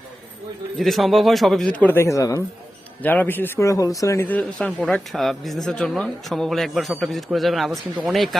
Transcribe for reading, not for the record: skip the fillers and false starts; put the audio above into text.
যদি সম্ভব হয় সবে ভিজিট করে দেখে যাবেন। যারা বিশেষ করে হোলসেলে নিতে চান প্রোডাক্ট বিজনেসের জন্য, সম্ভব হলে একবার শপটা ভিজিট করে যাবেন। আদার্স কিন্তু অনেক।